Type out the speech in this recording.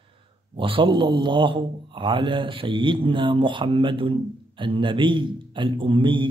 وصلى الله على سيدنا محمد النبي الأمي.